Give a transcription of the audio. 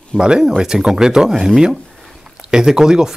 ¿vale? O este en concreto, es el mío, es de código.